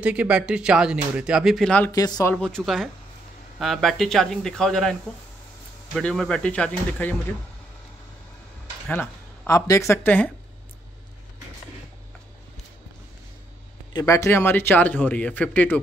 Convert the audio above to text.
थी कि battery charge नहीं हो रही थी। अभी फ़िलहाल केस सॉल्व हो चुका है। बैटरी चार्जिंग दिखाओ ज़रा इनको, वीडियो में बैटरी चार्जिंग दिखाइए मुझे, है ना। आप देख सकते हैं ये बैटरी हमारी चार्ज हो रही है 52।